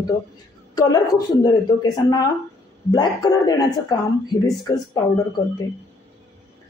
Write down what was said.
होतो, कलर खूप सुंदर येतो. केसांना ब्लॅक कलर देण्याचं काम हिबिस्कस पावडर करते.